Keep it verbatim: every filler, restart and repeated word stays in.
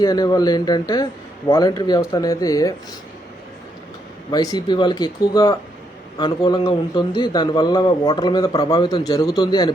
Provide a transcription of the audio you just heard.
అనే వాళ్ళు ఏంటంటే వాలంటీర్ వ్యవస్థ అనేది వైసీపీ వాళ్ళకి ఎక్కువగా అనుకూలంగా ఉంటుంది, దానివల్ల ఓటర్ల మీద ప్రభావితం జరుగుతుంది అని.